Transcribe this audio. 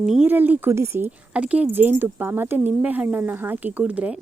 ನೀರಲ್ಲಿ ಕುದಿಸಿ ಅದಕ್ಕೆ ಜೇನುತುಪ್ಪ ಮತ್ತು ನಿಂಬೆಹಣ್ಣನ್ನು ಹಾಕಿ ಕುಡಿದ್ರೆ.